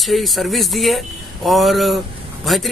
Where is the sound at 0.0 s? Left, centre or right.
Centre.